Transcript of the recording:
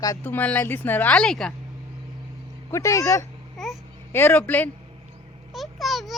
का तुम्हाला नाही दिसणार? आलंय का? कुठे आहे ग एरोप्लेन?